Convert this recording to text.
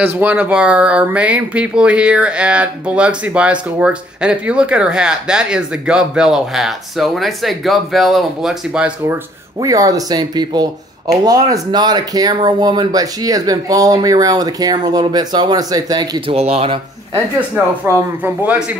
Is one of our main people here at Biloxi Bicycle Works. And if you look at her hat, that is the GovVelo hat. So when I say GovVelo and Biloxi Bicycle Works, we are the same people. Alana's not a camera woman, but she has been following me around with the camera a little bit. So I want to say thank you to Alana. And just know from Biloxi